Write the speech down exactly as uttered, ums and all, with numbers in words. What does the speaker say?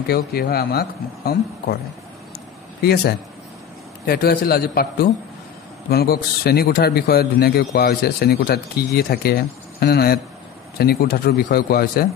কি হয়, আমাক মৰম কৰে। ঠিক আছে, এইটো আছিল আজি পাঠটো। তোমালোকক শ্ৰেণীকোঠাৰ বিষয়ে ধুনীয়াকৈ কোৱা হৈছে, শ্ৰেণীকোঠাত কি কি থাকে, হয়নে নহয়? ইয়াত শ্ৰেণীকোঠাটোৰ বিষয়ে কোৱা হৈছে।